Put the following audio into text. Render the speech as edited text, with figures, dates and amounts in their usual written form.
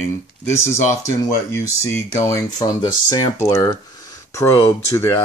This is often what you see going from the sampler probe to the